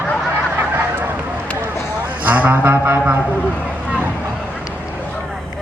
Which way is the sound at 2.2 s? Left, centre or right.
Right.